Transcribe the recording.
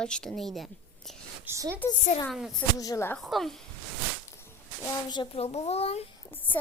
Бачите, не йде. Шити це реально, це дуже легко. Я вже пробувала це.